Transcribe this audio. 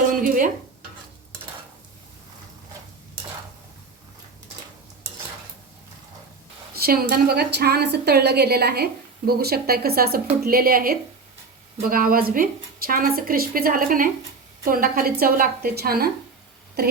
तळून घेऊया. शेंगदाणा बघा छान असं तळलं गेलेलं आहे. बघू शकताय कसं असं फुटलेले आहेत. बघा आवाज बी छान असं क्रिस्पी झालं का नाही, तोंडाखाली चव लागते छान. तर.